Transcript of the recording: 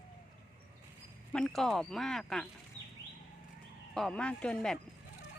มันกรอบมากอะ่ะ กรอบมากจนแบบ